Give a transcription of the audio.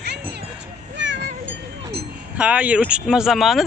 Hayır, uçurtma zamanı.